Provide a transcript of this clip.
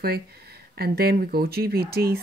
Way, and then we go GBD.